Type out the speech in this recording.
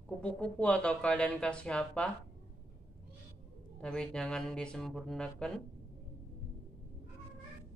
kupu-kupu atau kalian kasih apa, tapi jangan disempurnakan.